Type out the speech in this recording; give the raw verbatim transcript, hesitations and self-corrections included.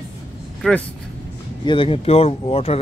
Christ. ये देखें, pure water.